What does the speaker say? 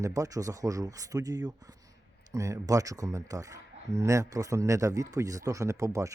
Не бачу, заходжу в студію, бачу коментар. Не, просто не дав відповіді за те, що не побачив.